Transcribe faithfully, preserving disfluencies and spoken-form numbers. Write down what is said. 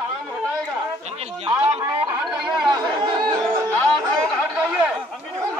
हम हटाएगा। आप लोग हट जाइए यहाँ से, आप लोग हट जाइए।